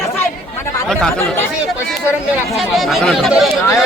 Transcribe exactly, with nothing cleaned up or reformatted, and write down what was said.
પછી પછી શરમ નહીં રાખવામાં આવે.